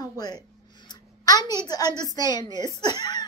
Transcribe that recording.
What? I need to understand this.